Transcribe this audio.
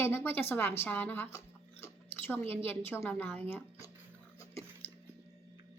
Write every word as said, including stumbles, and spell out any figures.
นึกว่าจะสว่างช้านะคะ ช่วงเย็นๆ ช่วงหนาวๆอย่างเงี้ย